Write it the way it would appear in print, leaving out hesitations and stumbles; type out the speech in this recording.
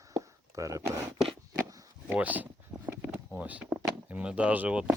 Перепер. Ось. Ось. І ми навіть от.